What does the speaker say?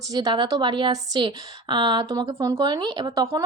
যে দাদা তো বাড়ি আসছে, তোমাকে ফোন করেনি? এবার তখনও।